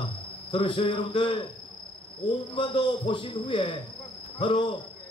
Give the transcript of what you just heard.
트롯쇼 여러분들 5분만 더 보신 후에 바로.